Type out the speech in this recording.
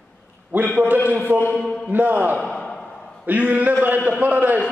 Will protect him from nar. You will never enter paradise.